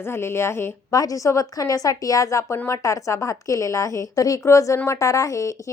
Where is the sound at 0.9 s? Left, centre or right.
Left.